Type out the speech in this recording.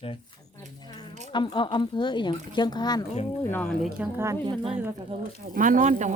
อำเภออีหยังเชียงคานโอ้ยนอนเด้เชียงคานเชียงคาน มานอนจัง